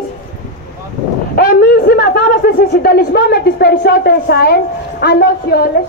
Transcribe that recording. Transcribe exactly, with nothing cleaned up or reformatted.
Εμείς θα είμαστε σε συντονισμό με τις περισσότερες ΑΕΛ, αν όχι όλες.